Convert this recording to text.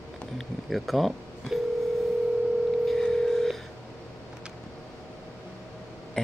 Make a call.